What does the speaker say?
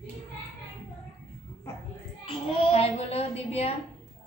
हाय बोलो दिव्या।